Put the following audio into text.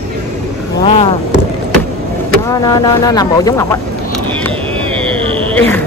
Wow. Nó làm bộ giống Ngọc á.